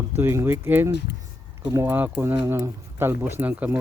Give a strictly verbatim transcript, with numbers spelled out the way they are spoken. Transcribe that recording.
Tuwing weekend, kumuha ako ng talbos ng kamote.